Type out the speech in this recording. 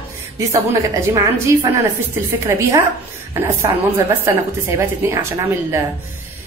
دي صابونه كانت قديمة عندي، فأنا نفذت الفكرة بيها. أنا اسفه على المنظر، بس أنا كنت سايباها تتنقع عشان اعمل.